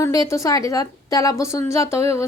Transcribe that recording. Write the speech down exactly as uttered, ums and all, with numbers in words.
येतो साडेसात, त्याला बसून जातो व्यवस्थित.